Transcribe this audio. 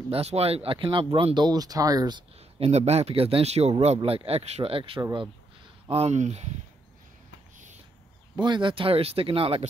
That's why I cannot run those tires in the back, because then she'll rub, like extra, extra rub. Boy, that tire is sticking out like a